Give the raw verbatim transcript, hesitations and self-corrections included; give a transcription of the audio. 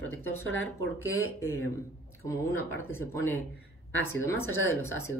Protector solar porque eh, como uno aparte se pone ácido, más allá de los ácidos.